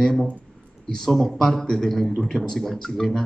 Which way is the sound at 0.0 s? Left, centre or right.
Centre.